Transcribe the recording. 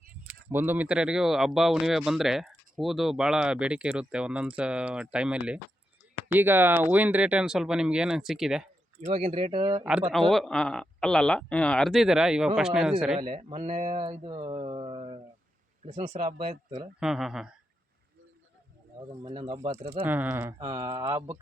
ಬಂಧು ಮಿತ್ರರಿಗೆ ಹಬ್ಬ ಹುಣ್ಣಿಮೆ ಬಂದರೆ ಹೂದು ಭಾಳ ಬೇಡಿಕೆ ಇರುತ್ತೆ ಒಂದೊಂದು ಟೈಮಲ್ಲಿ. ಈಗ ಹೂವಿನ ರೇಟ್ ಏನು ಸ್ವಲ್ಪ ನಿಮ್ಗೆ ಏನು ಸಿಕ್ಕಿದೆ? ಇವಾಗಿನ ರೇಟ್. ಅರ್ಧ ಅಲ್ಲ ಅಲ್ಲ, ಅರ್ದಿದ್ದೀರಾ ಇವಾಗ ಫಸ್ಟ್ನೇ ಸರಿ? ಮೊನ್ನೆ ಇದು ಕ್ರಿಸ್ಮಸ್ ಹಬ್ಬ ಇತ್ತು. ಹಾಂ ಹಾಂ ಹಾಂ ಯಾವುದು ಮೊನ್ನೆ ಒಂದು ಹಬ್ಬ ಹತ್ರದ. ಹಾಂ ಹಾಂ. ಆ ಹಬ್ಬಕ್ಕೆ.